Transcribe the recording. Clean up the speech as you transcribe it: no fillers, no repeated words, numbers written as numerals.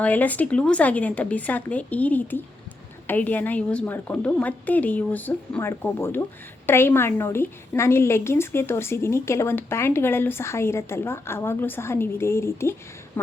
Elastic loose ಆಗಿದೆ ಅಂತ ಬಿಸಾಕದೆ ಈ ರೀತಿ ಐಡಿಯಾನ ಯೂಸ್ ಮಾಡಿಕೊಂಡು ಮತ್ತೆ ರೀಯೂಸ್ ಮಾಡ್ಕೋಬೋದು. ಟ್ರೈ ಮಾಡಿ ನೋಡಿ. ನಾನಿಲ್ಲಿ ಲೆಗ್ಗಿನ್ಸ್ಗೆ ತೋರಿಸಿದ್ದೀನಿ, ಕೆಲವೊಂದು ಪ್ಯಾಂಟ್ಗಳಲ್ಲೂ ಸಹ ಇರುತ್ತಲ್ವ, ಆವಾಗಲೂ ಸಹ ನೀವು ಇದೇ ರೀತಿ.